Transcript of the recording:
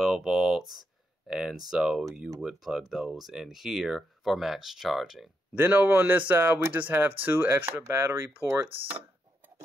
12 volts. And so you would plug those in here for max charging. Then over on this side, we just have two extra battery ports.